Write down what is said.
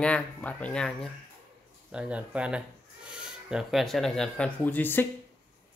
Ngang, bát máy ngang nhé. Đây dàn khoen này, dàn khoen sẽ là dàn khoen Fuji 6.